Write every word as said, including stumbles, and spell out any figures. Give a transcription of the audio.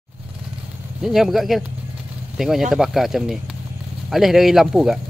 Ni jangan bergerak, Kil. Tengoknya terbakar macam ni. Alih dari lampu kak.